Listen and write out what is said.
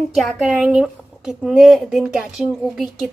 क्या कराएंगे, कितने दिन कैचिंग होगी,